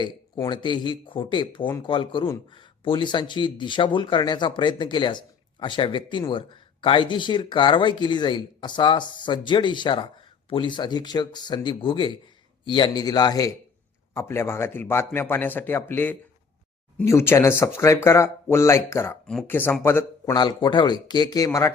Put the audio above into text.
कोणतेही खोटे phone call करून पोलिसांची दिशाभूल करण्याचा प्रयत्न केल्यास अशा व्यक्तींवर कायदेशीर कारवाई केली जाईल, असा सज्जड इशारा पोलीस अधीक्षक संदीप घुगे यांनी दिला आहे. आपल्या भागातील बातम्या पाहण्यासाठी आपले news channel subscribe करा व लाईक करा. मुख्य संपादक कुणाल कोठावळे, के के मराठी.